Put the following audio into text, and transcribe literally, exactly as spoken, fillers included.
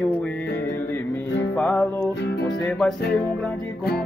Ele me falou, você vai ser um grande.